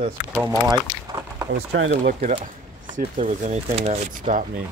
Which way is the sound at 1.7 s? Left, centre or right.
Right.